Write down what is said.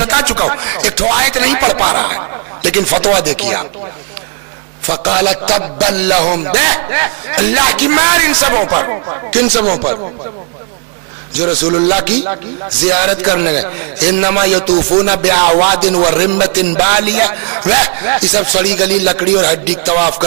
बता चुका हूं, एक तो आयत नहीं पढ़ पा रहा है, लेकिन फतवा देखिए आप। फकाल तब्बन लहुम, दे अल्लाह की मार इन सबों पर। किन सबों पर? जो रसूलुल्लाह की जियारत करने गए। इन्नमा यतूफूना बिआवादिन व रिम्मतिन बालिया, वह ये सब सड़ी गली लकड़ी और हड्डी तवाफ।